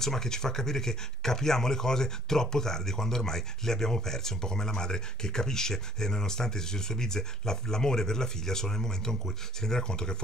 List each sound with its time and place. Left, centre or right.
0.0 s speech: centre